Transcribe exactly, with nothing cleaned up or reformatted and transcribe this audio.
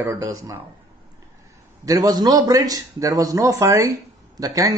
Does now. There was no bridge, there was no ferry. The kangaroo.